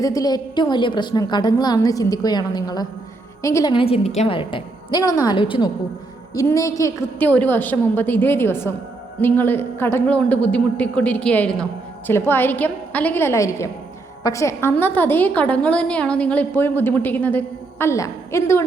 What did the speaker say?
ജീവിതത്തിലെ ഏറ്റവും വലിയ പ്രശ്നം കടങ്ങളാണെന്ന് ചിന്തിക്കുകയാണോ നിങ്ങൾ? എങ്കിലങ്ങനെ ചിന്തിക്കാൻ വരട്ടെ. നിങ്ങളൊന്ന് ആലോചിച്ച് നോക്കൂ. ഇന്നേക്ക് കൃത്യം ഒരു വർഷം മുമ്പത്തെ ഇതേ ദിവസം നിങ്ങൾ കടങ്ങൾ കൊണ്ട് ബുദ്ധിമുട്ടിക്കൊണ്ടിരിക്കുകയായിരുന്നോ? ചിലപ്പോൾ ആയിരിക്കാം, അല്ലെങ്കിൽ അല്ലായിരിക്കാം. പക്ഷേ അന്നത്തെ അതേ കടങ്ങൾ തന്നെയാണോ നിങ്ങൾ ഇപ്പോഴും ബുദ്ധിമുട്ടിക്കുന്നത്? അല്ല. എന്തുകൊണ്ട്?